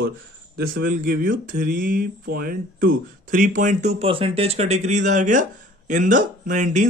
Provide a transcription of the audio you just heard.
This will give you 3.2 percentage का decrease आ गया in the 19।